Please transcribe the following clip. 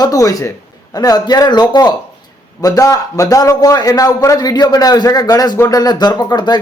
થતું હોય છે. અને અત્યારે લોકો બધા બધા લોકો એના ઉપર જ વિડીયો બનાવે છે કે ગણેશ ગોંડલને ધરપકડ થઈ.